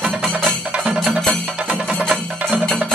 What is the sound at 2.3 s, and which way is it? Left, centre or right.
Music, right.